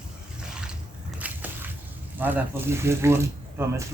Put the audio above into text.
বাঁধাকপি, বেগুন, টমেটো।